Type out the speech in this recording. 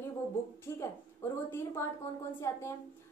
वो बुक, ठीक है। और वो तीन पार्ट कौन कौन से आते हैं?